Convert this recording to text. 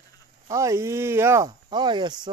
Aí, ó. Olha só.